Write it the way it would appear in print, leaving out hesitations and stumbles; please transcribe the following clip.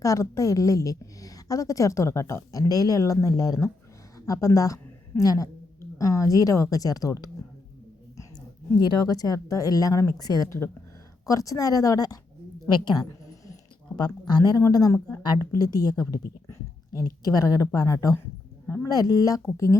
കറുത്ത എള്ളില്ലേ, അതൊക്കെ ചേർത്ത് കൊടുക്കാം കേട്ടോ. എന്റെ കയ്യിൽ എള്ളൊന്നും ഇല്ലായിരുന്നു. അപ്പം എന്താ ഞാൻ ജീരകമൊക്കെ ചേർത്ത് കൊടുത്തു. ജീരകമൊക്കെ ചേർത്ത് എല്ലാം കൂടെ മിക്സ് ചെയ്തിട്ടൊരു കുറച്ച് നേരം അതവിടെ വെക്കണം. അപ്പം ആ നേരം കൊണ്ട് നമുക്ക് അടുപ്പിൽ തീയൊക്കെ പിടിപ്പിക്കാം. എനിക്ക് വിറകടുപ്പാണ് കേട്ടോ. നമ്മുടെ എല്ലാ കുക്കിങ്ങും.